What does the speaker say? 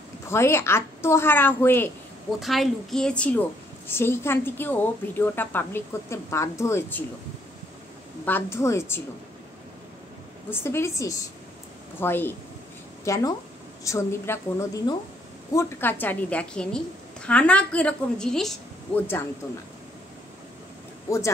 ভয়ে আত্মহারা হয়ে কোথায় লুকিয়েছিল সেইখান থেকে ও ভিডিওটা পাবলিক করতে বাধ্য হয়েছিল, বাধ্য হয়েছিল। বুঝতে পেরেছিস? ভয়ে। কেন? সন্দীপরা কোনোদিনও কোর্ট কাচারি দেখেনি, থানা কিরকম জিনিস ও জানতো না, ও।